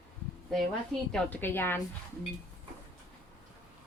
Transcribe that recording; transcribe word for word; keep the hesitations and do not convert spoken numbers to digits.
แต่ว่าที่จอดจักรยานอืม